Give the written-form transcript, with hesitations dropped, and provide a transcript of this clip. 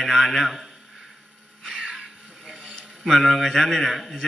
นานแล้ว มานอนกับฉันนี่นะ